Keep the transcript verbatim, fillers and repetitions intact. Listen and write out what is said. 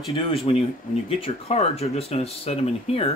What you do is when you when you get your cards, you're just gonna set them in here.